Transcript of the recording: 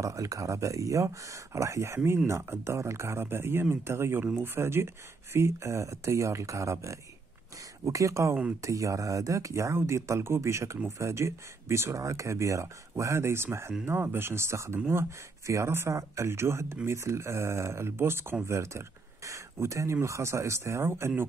الكهربائية، راح يحمينا الدارة الكهربائية من التغير المفاجئ في التيار الكهربائي. وكي يقاوم التيار هذاك يعاود يطلقوه بشكل مفاجئ بسرعة كبيرة، وهذا يسمح لنا باش نستخدموه في رفع الجهد مثل ال boost converter. وتاني من الخصائص تاعو أنه.